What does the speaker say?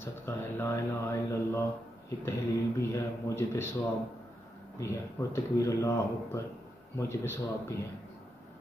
सदका है। ला इलाहा इल्लल्लाह ये तहलील भी है, मूजिब सवाब भी है, और तकबीर अल्लाहु अकबर मूजिब सवाब भी है।